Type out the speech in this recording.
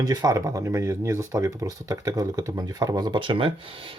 Będzie farba, to nie będzie, nie zostawię po prostu tak tego, tylko to będzie farba, zobaczymy.